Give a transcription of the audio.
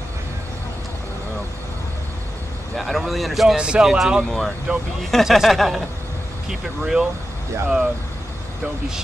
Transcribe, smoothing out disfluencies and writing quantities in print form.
I don't know. Yeah, I don't really understand the Don't sell kids out. anymore. Don't be egotistical. Keep it real. Yeah. Don't be.